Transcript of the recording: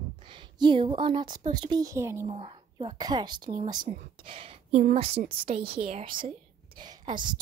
You are not supposed to be here anymore. You are cursed, and you mustn't stay here so as.